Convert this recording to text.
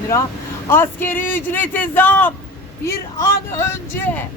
Lira. Askeri ücrete zam bir an önce.